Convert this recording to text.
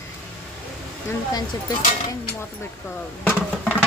అందుకని చెప్పేసి అయితే మూత పెట్టుకోవాలి.